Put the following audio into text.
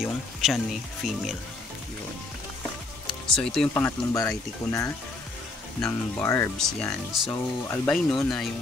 Yung tiyan ni female. Yun. So ito yung pangatlong variety ko na ng barbs. Yan. So albino na yung